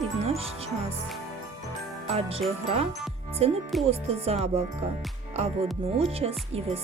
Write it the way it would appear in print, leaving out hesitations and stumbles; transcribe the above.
І в наш час. Адже гра – це не просто забавка, а водночас і